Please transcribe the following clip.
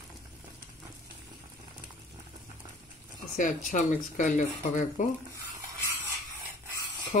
इसे अच्छा मिक्स कर ले खोवे को।